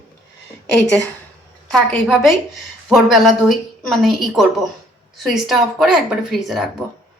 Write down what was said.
এই যে থাক এইভাবেই, ভোরবেলা দই মানে করব, সুইচটা অফ করে একবারে ফ্রিজে রাখবো।